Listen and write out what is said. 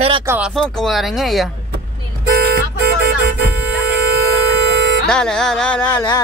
Era cabazón que voy a dar en ella. Dale, dale, dale, dale.